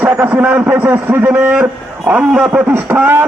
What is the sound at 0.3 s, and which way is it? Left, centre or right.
A man's voice, right.